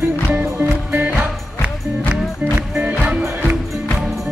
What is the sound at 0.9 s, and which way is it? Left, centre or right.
Music, right.